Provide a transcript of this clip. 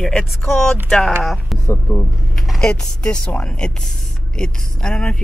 It's called it's this one. It's I don't know if you